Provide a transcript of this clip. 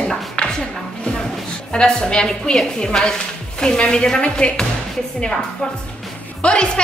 Scenda, scenda, immediatamente. Adesso vieni qui e firma immediatamente che se ne va, forza. O rispetto.